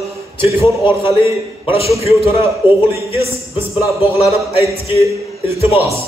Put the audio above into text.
Telefon orqali mana shu kuyov to'ra o'g'lingiz biz bilan bog'lanib aytdiki, iltimos.